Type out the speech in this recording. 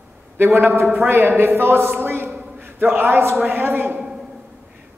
They went up to pray and they fell asleep. Their eyes were heavy.